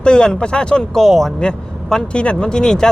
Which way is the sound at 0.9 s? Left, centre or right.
Centre.